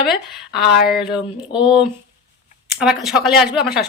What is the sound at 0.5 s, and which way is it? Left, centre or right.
Speech, left.